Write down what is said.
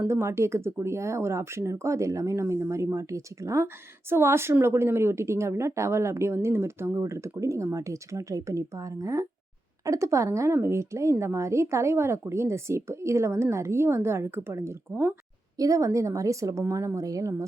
வந்து மாட்டி வைக்கிறதுக்கூடிய ஒரு ஆப்ஷன் இருக்கும். அது எல்லாமே நம்ம இந்த மாதிரி மாட்டி வச்சுக்கலாம். ஸோ வாஷ்ரூமில் கூட இந்த மாதிரி ஒட்டிட்டிங்க அப்படின்னா டவல் அப்படியே வந்து இந்த மாதிரி தொங்க விடுறதுக்கு கூட நீங்கள் மாட்டி வச்சுக்கலாம். ட்ரை பண்ணி பாருங்கள். அடுத்து பாருங்கள், நம்ம வீட்டில் இந்த மாதிரி தலைவாரக்கூடிய இந்த சீப்பு, இதில் வந்து நிறைய வந்து அழுக்கு படிஞ்சிருக்கும். இதை வந்து இந்த மாதிரி சுலபமான முறையில் நம்ம